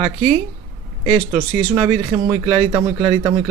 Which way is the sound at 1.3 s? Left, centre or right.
Centre.